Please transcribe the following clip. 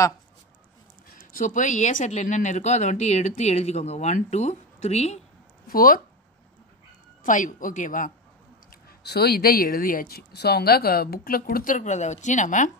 So இப்போ ஏ settle என்னென்ன இருக்கோ அதை வந்துட்டு எடுத்து எழுதிக்கோங்க. 1 2 3 4 5. ஓகேவா? ஸோ இதை எழுதியாச்சு. ஸோ அவங்க புக்கில் கொடுத்துருக்கிறத வச்சு நம்ம